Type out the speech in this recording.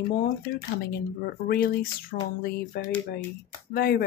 More. They're coming in really strongly, very, very, very, very.